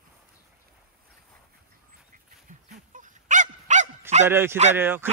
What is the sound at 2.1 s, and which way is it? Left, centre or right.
Dog, right.